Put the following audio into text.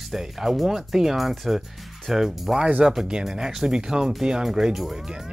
State. I want Theon to rise up again and actually become Theon Greyjoy again.